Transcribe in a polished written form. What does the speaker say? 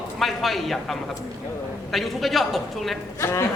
ไม่ค่อยอยากทำครับ แต่ YouTube ก็ยอดตกช่วงนี้